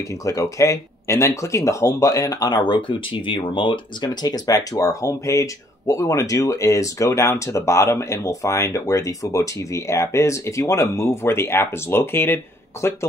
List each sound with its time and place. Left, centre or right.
0.2 s speech: left